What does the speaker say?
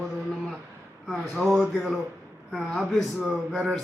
ನಮ್ಮ ಸಹೋದ್ಯೋಗಿಗಳು, office bearers.